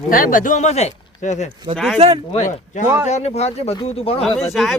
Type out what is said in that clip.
સાહેબ, બધું આમાં છે. છે. બધું છે ને? ઓય. ચાર ચાર ની ફાર છે, બધું હતું ભણો. અમે સાહેબ.